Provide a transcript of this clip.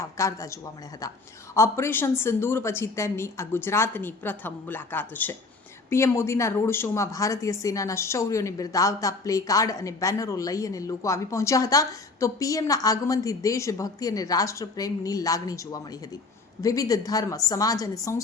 આવકારતા જોવા મળ્યા હતા. ઓપરેશન સિંદૂર પછી તેમની આ ગુજરાતની પ્રથમ મુલાકાત છે. પીએમ મોદીના રોડ શોમાં ભારતીય સેનાના શૌર્યને બિરદાવતા પ્લેકાર્ડ અને બેનરો લઈ અને લોકો આવી પહોંચ્યા હતા, તો પીએમના આગમનથી દેશભક્તિ અને રાષ્ટ્રપ્રેમની લાગણી જોવા મળી હતી. વિવિધ ધર્મ, સમાજ અને